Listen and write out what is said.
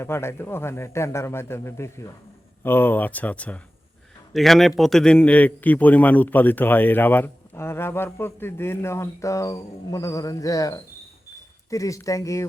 পাঠাই দেবো, ওখানে টেন্ডার মাধ্যমে বিক্রি হয়। ও আচ্ছা আচ্ছা। এখানে প্রতিদিন কি পরিমাণ উৎপাদিত হয় এই রাবার? আর রাবার প্রতিদিন এখন তো মনে করেন যে 30 ট্যাঙ্কি।